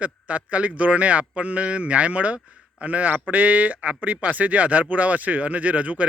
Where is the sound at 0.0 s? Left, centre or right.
Right.